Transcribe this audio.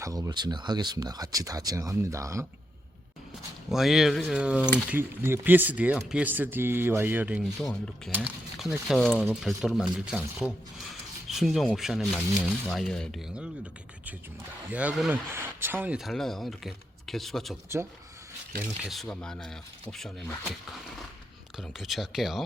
작업을 진행하겠습니다. 같이 다 진행합니다. Wiring BSD예요. BSD wiring도 이렇게 커넥터로 별도로 만들지 않고 순정 옵션에 맞는 wiring을 이렇게 교체해 줍니다. 얘하고는 차원이 달라요. 이렇게 개수가 적죠? 얘는 개수가 많아요. 옵션에 맞게끔. 그럼 교체할게요.